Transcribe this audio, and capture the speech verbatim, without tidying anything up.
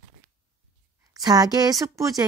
사계 숙부제.